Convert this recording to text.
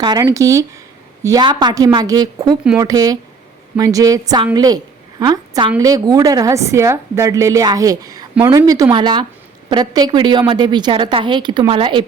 कारण की या पाठीमागे खूप मोठे म्हणजे चांगले गूढ रहस्य दडलेले आहे. म्हणून मी तुम्हाला प्रत्येक व्हिडिओमध्ये विचारत आहे की तुम्हाला.